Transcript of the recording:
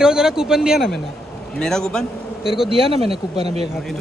तेरा कूपन दिया ना मैंने। मेरा कूपन? तेरे को दिया ना मैंने कूपन अभी एक हाथ में।